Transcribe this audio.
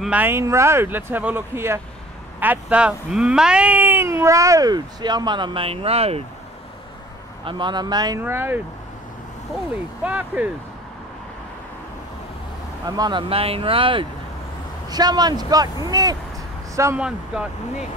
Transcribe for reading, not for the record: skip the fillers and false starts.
Main road. Let's have a look here at the main road. See, I'm on a main road. I'm on a main road. Holy fuckers. I'm on a main road. Someone's got nicked. Someone's got nicked.